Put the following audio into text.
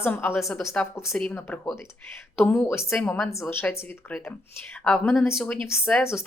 Але за доставку все рівно приходить. Тому ось цей момент залишається відкритим. А в мене на сьогодні все.